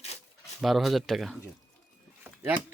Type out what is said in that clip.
12,000 টাকা। জি। এক।